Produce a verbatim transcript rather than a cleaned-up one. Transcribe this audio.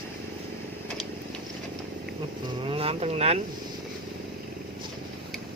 อื้อหือน้ำทั้งนั้น